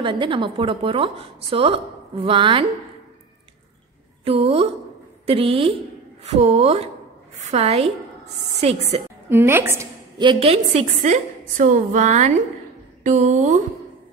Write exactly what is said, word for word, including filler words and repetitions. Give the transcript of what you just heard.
வந்து நம்ம போட போகிறோம். So one two three four five six. Next again six. So one two.